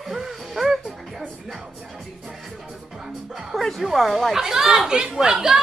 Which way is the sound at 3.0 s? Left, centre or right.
Centre.